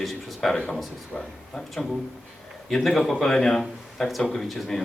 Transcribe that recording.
Dzieci przez pary homoseksualne. Tak? W ciągu jednego pokolenia tak całkowicie zmienią.